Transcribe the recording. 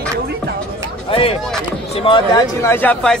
Aí, sem maldade nós já faz.